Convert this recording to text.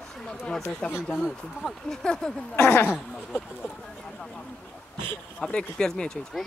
Nu ar trebui să stea cu mingea în mână, știi? Apre că pierzi meciul aici.